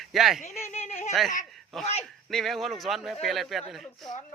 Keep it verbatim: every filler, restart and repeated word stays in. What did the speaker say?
ยาย นี่นี่นี่นี่ ใช่ โอ้ย นี่แม่หัวลูกศรแม่เปรอะไรเปียดนี่ ลูกศร